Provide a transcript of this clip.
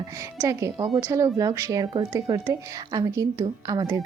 যাকে অগোছালো blog share করতে করতে আমি কিন্তু আমাদের।